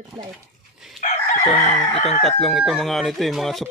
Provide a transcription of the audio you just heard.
Itong tatlong ito mga ano ito, yung mga.